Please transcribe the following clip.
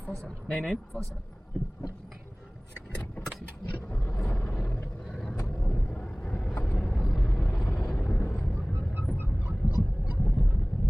47. 99 47.